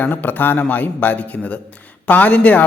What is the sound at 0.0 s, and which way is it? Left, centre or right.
A man's voice, left.